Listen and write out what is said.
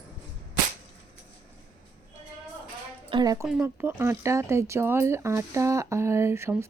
আর এখন মাখবো আটা, তাই জল, আটা আর সমস্ত।